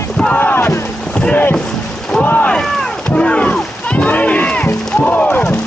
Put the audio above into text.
5, 6, 1, 2, 3, 4.